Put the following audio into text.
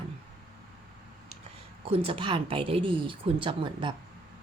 คุณจะผ่านไปได้ดี คุณจะเหมือนแบบ